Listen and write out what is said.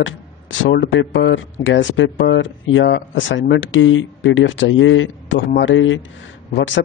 Solved paper, guess paper या assignment की PDF चाहिए तो हमारे व्हाट्सएप।